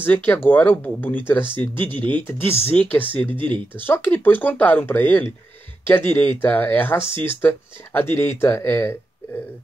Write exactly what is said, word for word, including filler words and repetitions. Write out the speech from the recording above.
Dizer que agora o bonito era ser de direita, dizer que é ser de direita. Só que depois contaram para ele que a direita é racista, a direita é, é